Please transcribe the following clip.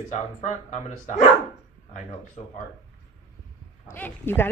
It's out in front, I'm going to stop. I know, it's so hard. You got